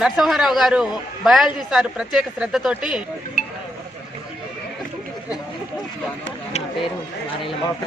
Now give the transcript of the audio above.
నరసింహారావు గారు biology sir ప్రత్యేక శ్రద్ధతోటి. నా పేరు మారేల.